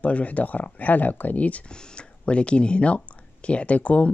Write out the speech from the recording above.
Page وحده أخرى بحال هكا نيت، ولكن هنا كيعطيكم.